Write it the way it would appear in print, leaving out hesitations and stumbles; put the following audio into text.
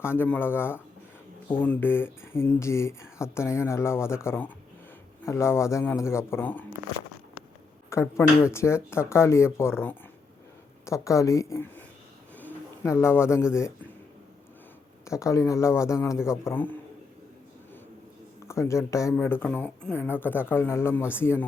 காஞ்ச மிளகா, பூண்டு, இஞ்சி அத்தனையும் நல்லா வதக்கிறோம். நல்லா வதங்கினதுக்கப்புறம் கட் பண்ணி வச்ச தக்காளியை போடுறோம். தக்காளி நல்லா வதங்குது. தக்காளி நல்லா வதங்கினதுக்கப்புறம் கொஞ்சம் டைம் எடுக்கணும். ஏன்னா தக்காளி நல்லா மசியணும்.